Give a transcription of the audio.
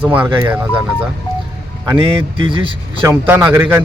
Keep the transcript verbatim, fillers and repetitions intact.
मार्ग आहे येण्या जाण्याचा आणि ती जी क्षमता नागरिकांची.